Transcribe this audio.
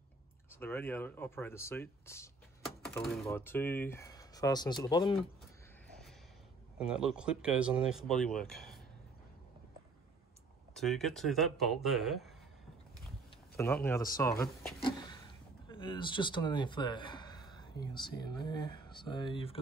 So the radio operator seat's held in by two fasteners at the bottom, and that little clip goes underneath the bodywork. To get to that bolt there, the nut on the other side is just underneath there. You can see in there. So you've got